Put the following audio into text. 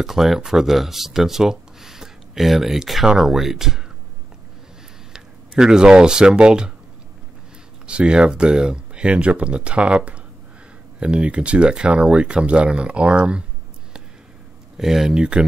Clamp for the stencil and a counterweight. Here it is all assembled. So you have the hinge up on the top, and then you can see that counterweight comes out on an arm, and you can